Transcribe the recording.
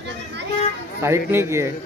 Fight नहीं की है।